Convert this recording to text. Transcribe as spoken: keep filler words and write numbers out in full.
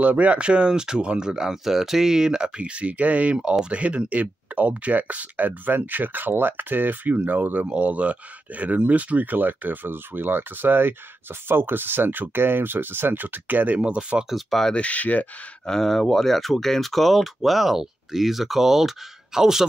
Reactions two hundred thirteen, a P C game of the Hidden Objects Adventure Collective. You know them, or the, the Hidden Mystery Collective, as we like to say. It's a Focus Essential game, so it's essential to get it, motherfuckers, buy this shit. Uh, what are the actual games called? Well, these are called House of